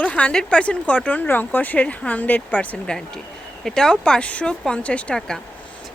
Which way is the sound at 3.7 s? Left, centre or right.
Centre.